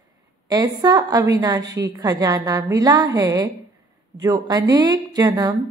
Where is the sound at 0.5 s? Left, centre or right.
Centre.